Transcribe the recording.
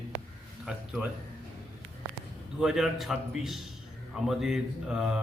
থাকতে হয়। 2026 আমাদের।